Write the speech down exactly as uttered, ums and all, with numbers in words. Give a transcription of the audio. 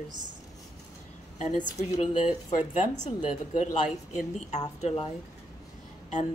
And it's for you to live, for them to live a good life in the afterlife. And